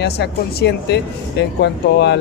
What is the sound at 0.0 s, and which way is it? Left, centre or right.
Speech, left.